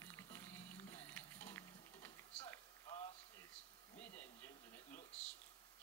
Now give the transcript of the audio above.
So, fast, it's mid-engined, and it looks